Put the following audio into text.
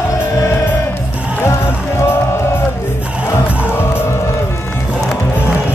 Campioni, campioni.